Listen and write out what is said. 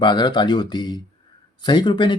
बाजारात आली होती. सई कृपेने.